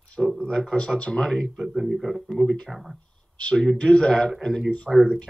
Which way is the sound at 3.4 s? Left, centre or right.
Centre.